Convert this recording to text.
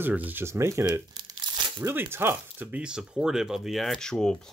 Wizards is just making it really tough to be supportive of the actual